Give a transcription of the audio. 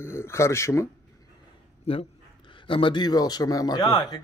Karışımı. Ja. En maar die wel, zeg maar, makkelijk. Ja, kijk.